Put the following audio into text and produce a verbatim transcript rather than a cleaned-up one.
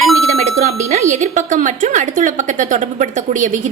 விகிதம் எடுக்கிறோம் அப்படின்னா எதிர்பக்கம் மற்றும் அடுத்துள்ள பக்கத்தை தொடர்புபடுத்தக்கூடிய விகிதம்.